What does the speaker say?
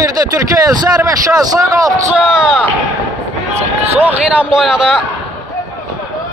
Girdi Türkiye zərbə şansı qapıçı. Çox inamlı oynadı.